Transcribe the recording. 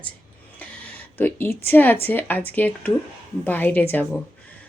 তো ইচ্ছে আছে আজকে একটু বাইরে যাব।